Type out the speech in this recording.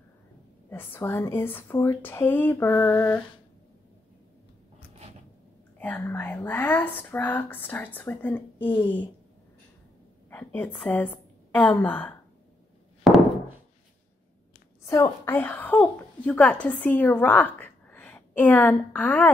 This one is for Tabor. And my last rock starts with an E, and it says Emma. So I hope you got to see your rock, and I